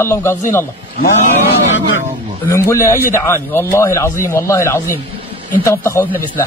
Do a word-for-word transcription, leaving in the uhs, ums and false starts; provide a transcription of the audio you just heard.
الله وقاصدين الله. بنقول لأي دعامي والله العظيم والله العظيم انت ما بتخوفنا بسلاح.